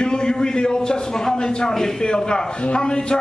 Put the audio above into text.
You read the Old Testament, how many times they failed God? How many times?